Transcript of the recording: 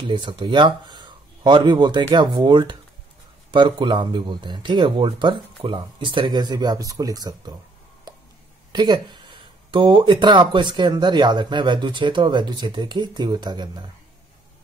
ले सकते हो, या और भी बोलते हैं क्या, वोल्ट पर कुलाम भी बोलते हैं, ठीक है, वोल्ट पर कुलाम, इस तरीके से भी आप इसको लिख सकते हो, ठीक है। तो इतना आपको इसके अंदर याद रखना है वैद्युत क्षेत्र और वैद्युत क्षेत्र की तीव्रता के अंदर।